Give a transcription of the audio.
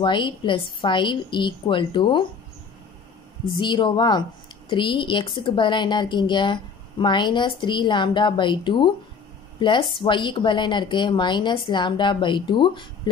Y plus 5 equal to 0வா? 3 எக்ஸுக்கு பதிலாக என்ன இருக்கீங்க? Minus 3 lambda by 2 plus ஒய்க்கு பதிலாக என்ன இருக்குது? Minus lambda by 2.